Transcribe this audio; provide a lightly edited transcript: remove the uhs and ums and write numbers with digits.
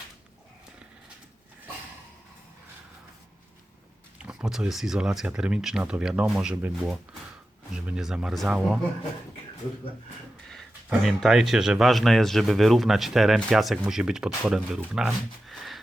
Po co jest izolacja termiczna, to wiadomo, żeby nie zamarzało. Pamiętajcie, że ważne jest, żeby wyrównać teren. Piasek musi być pod spodem wyrównany.